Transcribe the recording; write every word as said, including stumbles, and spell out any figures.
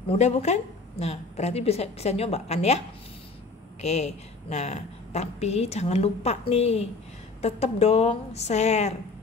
Mudah bukan? Nah, berarti bisa, bisa nyoba kan ya? Oke, nah tapi jangan lupa nih, tetap dong share.